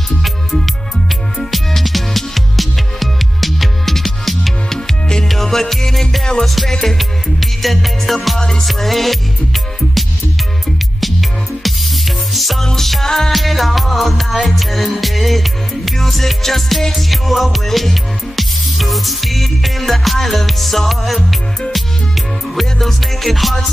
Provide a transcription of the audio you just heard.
In the beginning there was reggae, beat that makes the body sway. Sunshine all night and day, music just takes you away. Roots deep in the island soil, rhythms making hearts.